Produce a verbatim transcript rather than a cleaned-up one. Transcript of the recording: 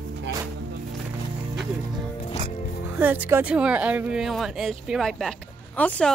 Let's go to where everyone is. Be right back. Also,